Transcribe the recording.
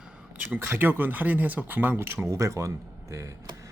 지금 가격은 할인해서 99,500원. 네.